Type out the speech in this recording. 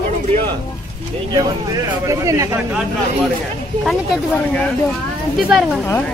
பண்ண முடியும்? நீங்க வந்து அவர் வந்து என்ன காட்டுறாரு பாருங்க. கண்ணு தத்து பாருங்க, இப்படி பாருங்க.